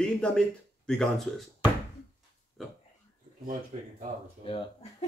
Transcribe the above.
Damit, vegan zu essen. Ja. Du meinst vegetarisch, oder? Ja.